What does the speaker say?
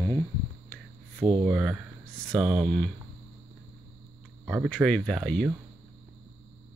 For some arbitrary value.